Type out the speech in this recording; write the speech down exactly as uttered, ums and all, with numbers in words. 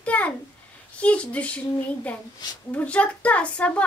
Hiç düşünmeydän, Bucakta sabaa.